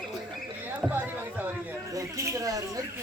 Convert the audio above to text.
ஏன்பா அடி வாங்கி சாவறீங்க? கீக்குறாரு.